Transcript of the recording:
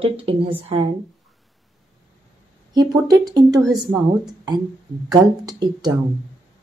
It in his hand. He put it into his mouth and gulped it down.